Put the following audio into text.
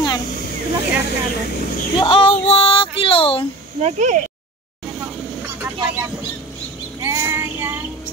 Ya Allah, ki lho. Lagi.